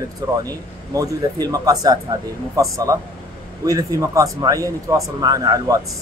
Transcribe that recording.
الإلكتروني موجودة فيه المقاسات هذه المفصلة، وإذا في مقاس معين يتواصل معنا على الواتس.